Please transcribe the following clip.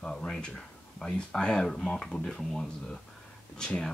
Ranger. I had multiple different ones, the Champ.